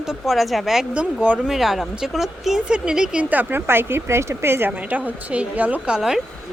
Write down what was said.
তো পরা যাবে, একদম গরমের আরাম। যে কোনো 3 সেট নিলেই কিন্তু আপনার পাইকারি প্রাইসটা পেয়ে যাবেন। এটা হচ্ছে ইয়েলো কালার।